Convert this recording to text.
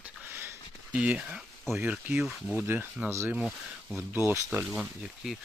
І огірків буде на зиму вдосталь. Вон які.